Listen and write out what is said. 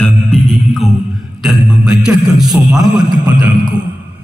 Mendampingi engkau dan membacakan sholawat kepada engkau.